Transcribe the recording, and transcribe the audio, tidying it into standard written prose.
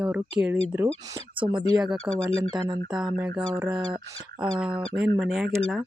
ಅವರು ಕೇಳಿದರು. ಸೊ ಮದ್ವೆ ಆಗಕ್ಕೆ ಒಲ್ಲೆ ಅಂತಾನಂತ. ಆಮ್ಯಾಗ ಅವರ ಏನು ಮನ್ಯಾಗೆಲ್ಲ.